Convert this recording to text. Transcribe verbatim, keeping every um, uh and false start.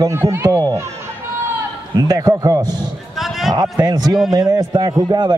Conjunto de Jojos. Atención en esta jugada.